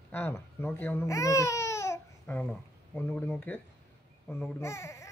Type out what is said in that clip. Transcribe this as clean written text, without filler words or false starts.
ആണോ? നോക്കിയേ, ഒന്നും കൂടി നോക്കിയേ. ആണോ? ഒന്നുകൂടി നോക്കിയേ, ഒന്നുകൂടി നോക്കി.